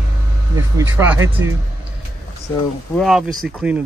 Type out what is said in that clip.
if we try to. So we'll obviously clean it.